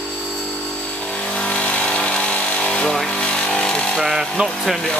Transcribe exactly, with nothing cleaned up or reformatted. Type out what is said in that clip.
Right, we've uh, not turned it